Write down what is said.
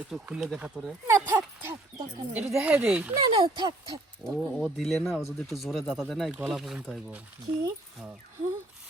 একটু খুলে দেখা তোরে। না থাক থাক, দরকার নেই। একটু দেখাই দেই। না না থাক থাক। ও ও দিলে না, ও যদি একটু জোরে দাতা দেয় না, এই গলা পর্যন্ত আইব। কি? হ্যাঁ।